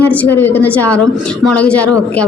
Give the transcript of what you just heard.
അരച്ച് കറി വെക്കുന്ന ചാറും മുളക് ചാറും ഒക്കെ.